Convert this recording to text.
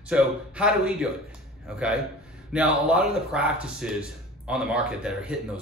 So how do we do it? Okay. Now, a lot of the practices on the market that are hitting those